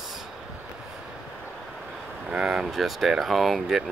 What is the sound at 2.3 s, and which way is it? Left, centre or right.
Speech, centre.